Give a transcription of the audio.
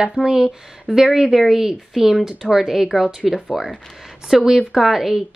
Definitely very, very themed toward a girl 2 to 4. So we've got a